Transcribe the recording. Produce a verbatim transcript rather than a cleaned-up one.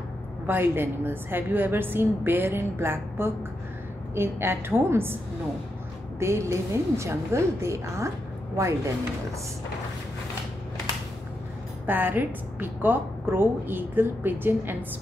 Wild animals. Have you ever seen bear and blackbuck in at homes? No. They live in jungle. They are wild animals. Parrots, peacock, crow, eagle, pigeon and